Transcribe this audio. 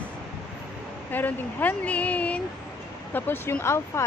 Meron ding Henlin. Tapos yung Alpha.